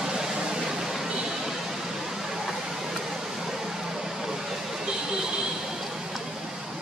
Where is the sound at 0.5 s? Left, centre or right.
Centre.